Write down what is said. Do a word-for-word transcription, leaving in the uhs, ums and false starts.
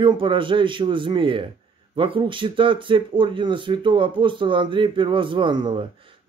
Поражающего змея. Вокруг щита цепь ордена святого апостола Андрея Первозванного.